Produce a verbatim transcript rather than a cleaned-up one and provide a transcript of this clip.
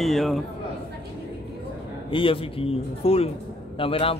Iya. Iya, video full sampai rampung.